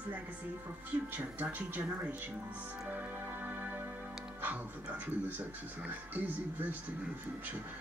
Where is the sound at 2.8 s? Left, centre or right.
Right.